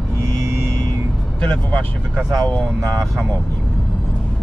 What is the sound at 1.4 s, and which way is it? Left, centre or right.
Speech, left.